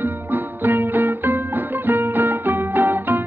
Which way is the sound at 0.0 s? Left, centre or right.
Right.